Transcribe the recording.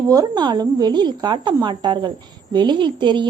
ஒரு நாளும் வெளியில் காட்ட மாட்டார்கள். வெளியில் தெரியும்.